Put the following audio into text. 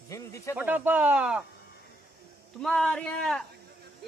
ঝিম দিছে তো। ফটাপা তোমার।